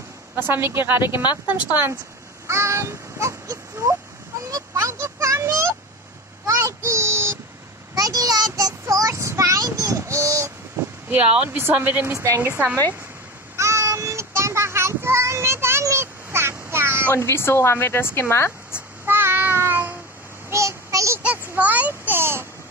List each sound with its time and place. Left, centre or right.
0.4 s a woman's voice: right
2.4 s baby cry: right
4.3 s a sound: right
6.4 s child singing: right
7.9 s child singing: right
11.1 s speech: right
12.1 s a woman's voice: right
13.6 s child singing: right
17.1 s a woman's voice: left
19.0 s child singing: right
20.4 s child singing: right
21.2 s a sound: right